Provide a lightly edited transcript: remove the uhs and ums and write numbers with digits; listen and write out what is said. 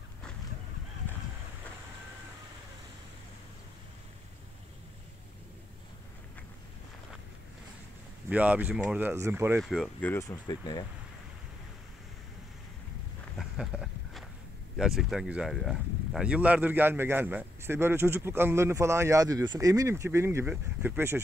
Bir abicim orada zımpara yapıyor. Görüyorsunuz tekneye. Gerçekten güzel ya. Yani yıllardır gelme gelme. İşte böyle çocukluk anılarını falan yad ediyorsun. Eminim ki benim gibi 45 yaş.